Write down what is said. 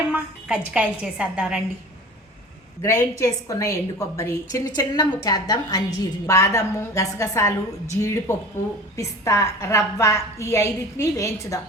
అమ్మా కజ్జికాయలు చేసేద్దాం రండి. గ్రైండ్ చేసుకున్న ఎండు కొబ్బరి చిన్న చిన్న చేద్దాం. అంజీరిని, బాదము, గసగసాలు, జీడిపప్పు, పిస్తా, రవ్వ ఈ ఐదింటిని వేయించుదాం.